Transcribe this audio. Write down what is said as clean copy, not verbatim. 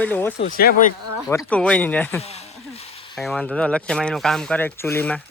એટલે ઓછું છે ભાઈ, વધતું હોય નહીં ને. કઈ વાંધો તો લક્ષ્યમાં એનું કામ કરે એકચ્યુઅલીમાં.